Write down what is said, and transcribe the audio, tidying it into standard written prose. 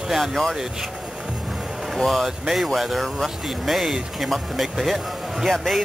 Down yardage was Mayweather. Rusty Mays came up to make the hit. Yeah, Mays.